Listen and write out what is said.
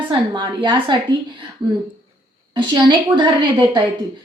सन्मान यासाठी अशी अनेक उदाहरणे देता येतील.